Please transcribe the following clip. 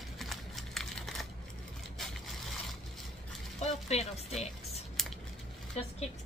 Well, Fiddlesticks. Just keeps